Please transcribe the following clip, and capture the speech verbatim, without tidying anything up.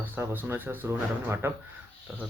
वाजतापासूनच सुरू होणार आहे वाटप. तसं.